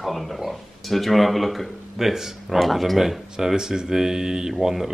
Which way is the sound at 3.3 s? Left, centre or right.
Centre.